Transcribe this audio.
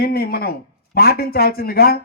దీన్ని మనం పాటించాల్సిందిగా.